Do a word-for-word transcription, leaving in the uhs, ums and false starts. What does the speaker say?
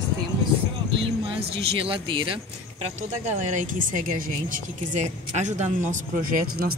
Temos imãs de geladeira para toda a galera aí que segue a gente, que quiser ajudar no nosso projeto. Nós